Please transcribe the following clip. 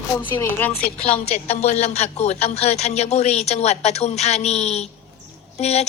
ภูมิสิริรังสิตคลอง7ตำบลลำผักกูดอำเภอธัญบุรีจังหวัดปทุมธานี เนื้อ